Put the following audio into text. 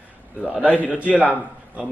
Ở đây thì nó chia làm.